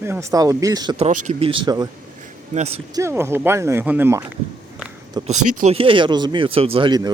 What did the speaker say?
Його стало більше, трошки більше, але не суттєво, глобально його нема. Тобто світло є, я розумію, це взагалі не.